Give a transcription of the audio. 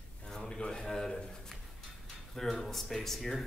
Let me go ahead and clear a little space here.